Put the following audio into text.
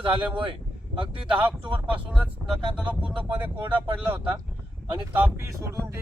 झाल्यामुळे अगदी 10 ऑक्टोबर पासूनच नकान तलाव पूर्णपणे कोरडा पडला होता आणि तापी सोडून जे